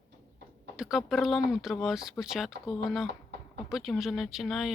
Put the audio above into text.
Така перламутрова спочатку вона, а потім вже починає.